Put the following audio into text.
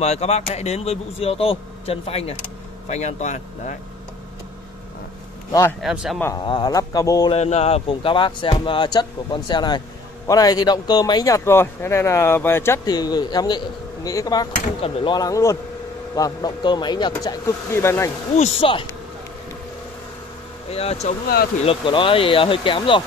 Mời các bác hãy đến với Vũ Duy Ô tô. Chân phanh này, phanh an toàn đấy. Rồi em sẽ mở lắp cabo lên cùng các bác xem chất của con xe này. Con này thì động cơ máy Nhật rồi, thế nên là về chất thì em nghĩ các bác không cần phải lo lắng luôn. Vâng, động cơ máy Nhật chạy cực kỳ bền lành. Ui giời. Cái chống thủy lực của nó thì hơi kém rồi.